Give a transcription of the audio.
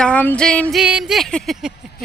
Jam gym gym gym.